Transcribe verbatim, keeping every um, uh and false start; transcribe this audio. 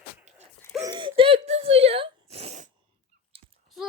Döktü suyu. Su.